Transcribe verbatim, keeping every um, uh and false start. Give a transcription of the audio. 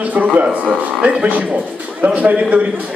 Ругаться. Знаете почему? Потому что один говорит,